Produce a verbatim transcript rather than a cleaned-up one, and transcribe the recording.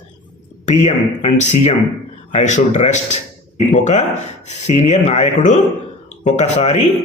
P M and C M, I should rest. ఒక senior నాయకుడు ఒకసారి.